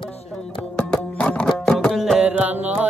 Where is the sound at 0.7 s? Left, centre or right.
Left.